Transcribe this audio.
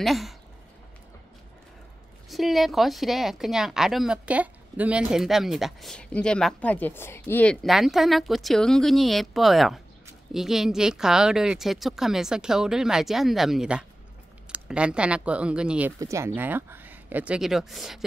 네. 실내 거실에 그냥 아름답게 놓으면 된답니다. 이제 막바지. 이 란타나 꽃이 은근히 예뻐요. 이게 이제 가을을 재촉하면서 겨울을 맞이한답니다. 란타나 꽃 은근히 예쁘지 않나요? 이쪽으로.